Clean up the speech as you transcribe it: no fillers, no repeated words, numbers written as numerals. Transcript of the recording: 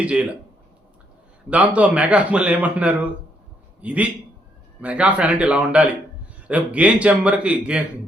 చేయలే. దాంతో మెగా మళ్ళీ ఏమంటున్నారు, ఇది మెగా ఫ్యాన్ అంటే ఇలా ఉండాలి, రేపు గేమ్ చెంబర్కి.